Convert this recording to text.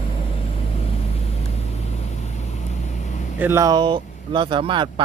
เอ๊ะเราสามารถป